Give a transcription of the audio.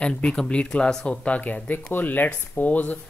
NP complete class होता क्या है? देखो, let's suppose.